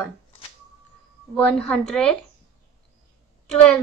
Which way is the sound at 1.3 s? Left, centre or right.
Centre.